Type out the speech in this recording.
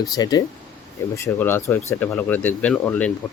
ওয়েবসাইটে এই বিষয়গুলো আছে, ওয়েবসাইটটা ভালো করে দেখবেন। অনলাইন।